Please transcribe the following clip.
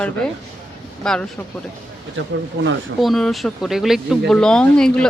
পারবে 1200 করে। এটা পড়বে 1500। 1500 করে। এগুলো একটু লং, এগুলো।